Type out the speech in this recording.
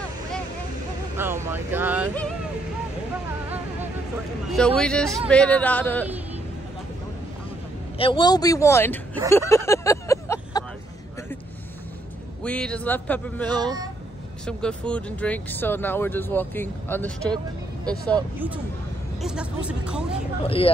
Oh my god. So we just made it out of. It will be one. We just left Peppermill, some good food and drinks, so now we're just walking on the strip. It's up. YouTube, it's not supposed to be cold here. Yeah.